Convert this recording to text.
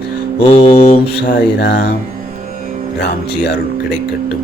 ஓம் சாய்ராம். ராம்ஜி அருள் கிடைக்கட்டும்.